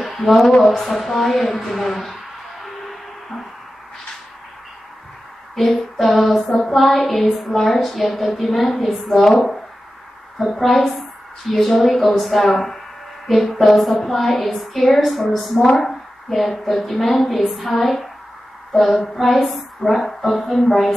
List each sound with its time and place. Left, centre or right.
0.0 s a sound: centre
0.7 s a woman's voice: centre
2.6 s music: centre
5.6 s a woman's voice: centre
10.6 s a woman's voice: centre
15.7 s a sound: centre
16.5 s a woman's voice: centre